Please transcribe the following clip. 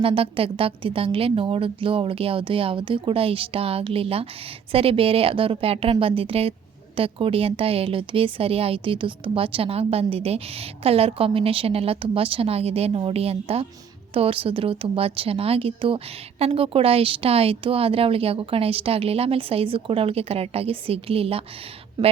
ಒಂದೊಂದಾಗಿ ತೆಗ್ದಾಕ್ತಿದ್ದಂಗೆ ನೋಡಿದ್ಲು. ಅವಳಿಗೆ ಯಾವುದು ಯಾವುದು ಕೂಡ ಇಷ್ಟ ಆಗಲಿಲ್ಲ. ಸರಿ, ಬೇರೆ ಯಾವ್ದಾದ್ರು ಪ್ಯಾಟ್ರನ್ ಬಂದಿದ್ದರೆ ತೆಕ್ಕೊಡಿ ಅಂತ ಹೇಳಿದ್ವಿ. ಸರಿ ಆಯಿತು, ಇದು ತುಂಬ ಚೆನ್ನಾಗಿ ಬಂದಿದೆ, ಕಲರ್ ಕಾಂಬಿನೇಷನ್ ಎಲ್ಲ ತುಂಬ ಚೆನ್ನಾಗಿದೆ ನೋಡಿ ಅಂತ ತೋರಿಸಿದ್ರು. ತುಂಬ ಚೆನ್ನಾಗಿತ್ತು, ನನಗೂ ಕೂಡ ಇಷ್ಟ ಆಯಿತು. ಆದರೆ ಅವಳಿಗೆ ಯಾಕೋ ಕಾರಣ ಇಷ್ಟ ಆಗಲಿಲ್ಲ. ಆಮೇಲೆ ಸೈಜು ಕೂಡ ಅವಳಿಗೆ ಕರೆಕ್ಟಾಗಿ ಸಿಗಲಿಲ್ಲ.